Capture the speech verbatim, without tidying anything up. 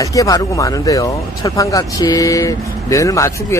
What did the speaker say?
얇게 바르고 마는데요. 철판같이 면을 맞추기.